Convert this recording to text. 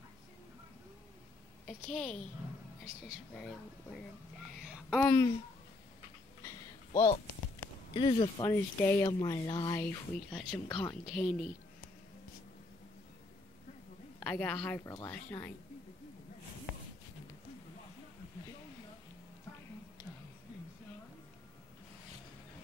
Okay, that's just very weird. Well, this is the funnest day of my life. We got some cotton candy. I got hyper last night.